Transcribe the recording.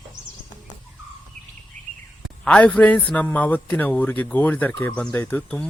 Hi friends, ನಮ್ಮ ಅವತ್ತಿನ ಊರಿಗೆ ಗೋಳಿತಡ್ಕ ಬಂದಾಯ್ತು. ತುಂಬ.